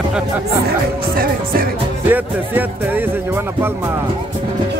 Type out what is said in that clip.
7, 7, 7. 7, 7, dice Giovanna Palma.